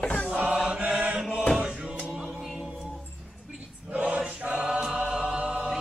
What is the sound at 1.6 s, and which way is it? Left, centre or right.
Music, right.